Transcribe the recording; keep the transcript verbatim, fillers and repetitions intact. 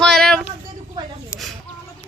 এরা।